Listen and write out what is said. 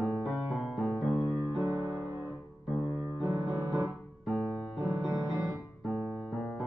(no speech)